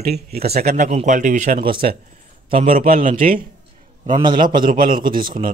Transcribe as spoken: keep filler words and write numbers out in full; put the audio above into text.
ఇక సెకండ్ రకం క్వాలిటీ విషయానికి వస్తే తొంభై రూపాయల నుంచి రెండు వందల పది రూపాయల వరకు తీసుకున్నారు.